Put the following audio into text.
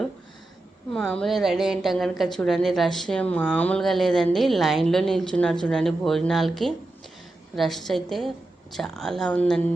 మామూలుగా రెడీ అయింటాం కనుక చూడండి, రష్ మామూలుగా లేదండి. లైన్లో నిల్చున్నారు చూడండి భోజనాలకి. రష్ అయితే చాలా ఉందండి.